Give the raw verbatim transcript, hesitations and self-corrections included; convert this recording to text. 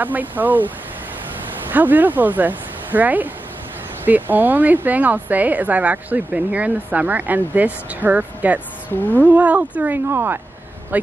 My toe. How beautiful is this, right? The only thing I'll say is I've actually been here in the summer and this turf gets sweltering hot. Like